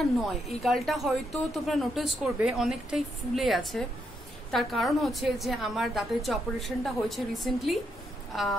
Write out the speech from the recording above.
নয়, এই গালটা হয়তো তোমরা নোটিস করবে অনেকটাই ফুলে আছে। তার কারণ হচ্ছে যে আমার দাঁতের যে অপারেশনটা হয়েছে রিসেন্টলি,